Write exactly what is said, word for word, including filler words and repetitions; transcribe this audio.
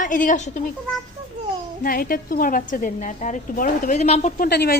এদিকে আসো তুমি। না, এটা তোমার বাচ্চাদের না, এটা আর একটু বড় হতে পারে। এই যে মামপট কোনটা নিবা?